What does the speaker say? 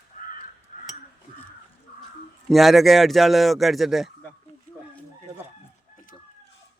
ഞാനൊക്കെ അടിച്ചാളൊക്കെ അടിച്ചിട്ടെ.